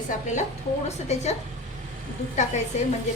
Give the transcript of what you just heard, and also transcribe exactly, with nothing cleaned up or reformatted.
आपल्याला थोडंसं त्याच्यात दूध टाकायचं आहे, म्हणजे.